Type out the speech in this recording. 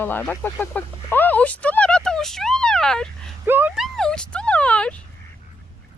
Bak bak bak bak. Aa, uçtular ata, uçuyorlar. Gördün mü, uçtular.